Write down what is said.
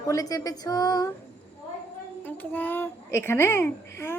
কোলে চেপেছো? এখানে?